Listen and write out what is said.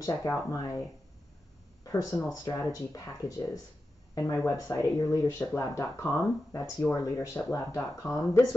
Check out my personal strategy packages and my website at yourleadershiplab.com. That's yourleadershiplab.com. This